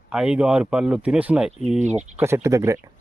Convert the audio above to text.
5-6 పళ్ళు తినేస్తున్నాయి ఈ ఒక్క చెట్టు దగ్గరే.